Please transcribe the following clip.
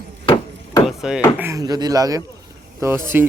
অবশ্যই যদি লাগে তো।